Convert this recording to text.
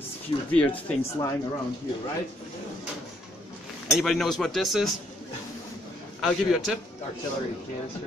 Few weird things lying around here, right? Anybody knows what this is? I'll give you a tip. Artillery canister.